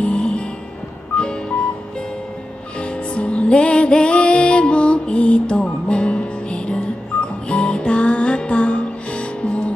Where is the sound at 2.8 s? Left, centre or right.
Left.